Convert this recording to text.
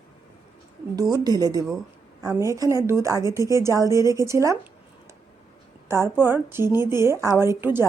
দুধ ঢেলে দেব। আমি এখানে দুধ আগে থেকে জাল দিয়ে রেখেছিলাম। তারপর চিনি দিয়ে আবার একটু জাল।